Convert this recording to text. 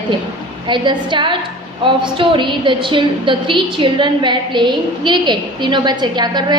थे। At the start of story, the three children were playing cricket. तीनों बच्चे क्या कर रहे?